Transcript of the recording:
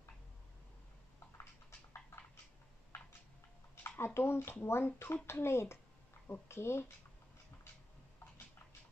I don't want to trade. Okay.